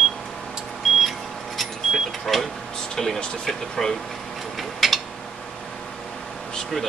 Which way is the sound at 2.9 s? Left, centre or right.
Centre.